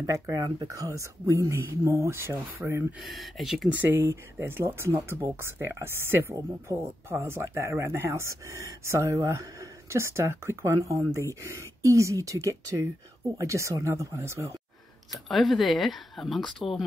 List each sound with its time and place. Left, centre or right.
0.0 s speech: right
2.6 s speech: centre
3.0 s speech: centre
3.7 s speech: right
6.3 s speech: right
7.1 s speech: right
15.2 s speech: centre